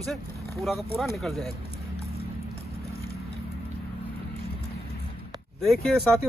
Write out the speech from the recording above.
से पूरा का पूरा निकल जाएगा। देखिए साथियों।